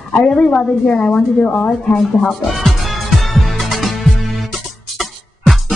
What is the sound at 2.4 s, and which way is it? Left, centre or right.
Music, centre.